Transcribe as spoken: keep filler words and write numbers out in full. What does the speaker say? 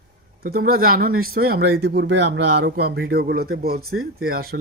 তো তোমরা জানো নিশ্চয়ই, আমরা ইতিপূর্বে আমরা আরো কম ভিডিওগুলোতে বলছি যে আসলে।